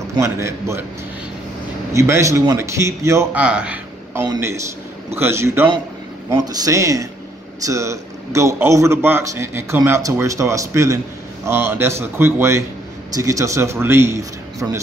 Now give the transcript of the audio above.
The point of that, but you basically want to keep your eye on this because you don't want the sand to go over the box and come out to where it starts spilling. That's a quick way to get yourself relieved from this.